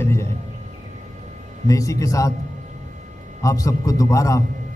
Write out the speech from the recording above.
चले जाए। मैं इसी के साथ आप सबको दोबारा।